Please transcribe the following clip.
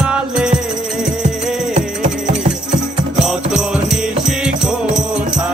গত নিশি কোথায়।